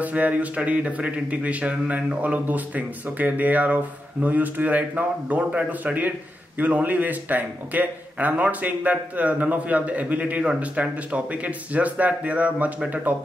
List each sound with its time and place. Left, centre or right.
0.0 s speech: right